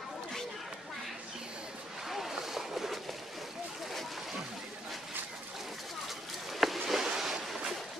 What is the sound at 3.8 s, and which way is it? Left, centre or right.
Slosh, centre.